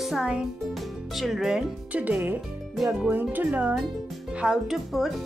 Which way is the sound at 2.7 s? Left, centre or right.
Centre.